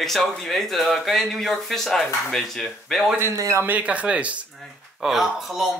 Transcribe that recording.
Ik zou ook niet weten, kan je New York vissen eigenlijk een beetje? Ben je ooit in Amerika geweest? Nee. Oh. Ja, geland.